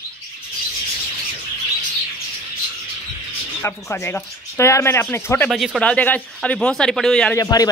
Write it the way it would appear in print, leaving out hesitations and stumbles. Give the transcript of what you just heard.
आपको खा जाएगा। तो यार मैंने अपने छोटे भजीज को डाल दिया गाइस। अभी बहुत सारी पड़ी हुई यार, ये भारी।